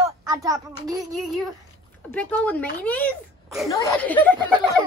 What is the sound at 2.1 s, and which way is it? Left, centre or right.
A child's voice, centre.